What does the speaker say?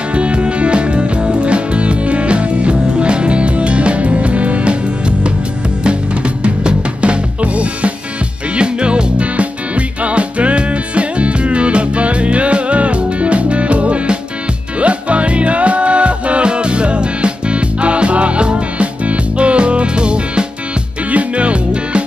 Oh, you know we are dancing through the fire. Oh, the fire of love. Ah, ah, ah. Oh, you know.